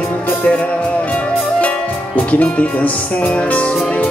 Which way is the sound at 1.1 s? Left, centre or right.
Left.